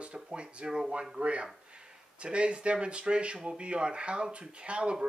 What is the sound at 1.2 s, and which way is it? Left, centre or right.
Speech, right.